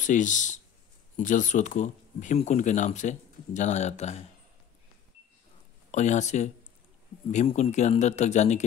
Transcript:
से इस जल स्रोत को भीमकुंड के नाम से जाना जाता है। और यहाँ से भीमकुंड के अंदर तक जाने के